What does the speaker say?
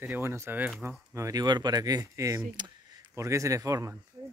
Estaría bueno saber, ¿no? Averiguar para qué, por qué se le forman.